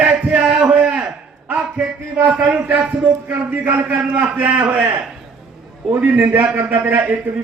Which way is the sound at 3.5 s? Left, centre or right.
Right.